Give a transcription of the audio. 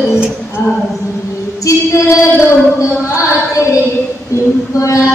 आजही चित्र गौतमाचे पिंपळा.